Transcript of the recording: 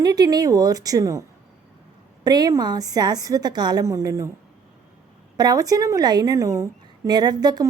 అన్నిటినీ ఓర్చును. ప్రేమ శాశ్వత కాలముండును. ప్రవచనములైనను నిరర్ధకము.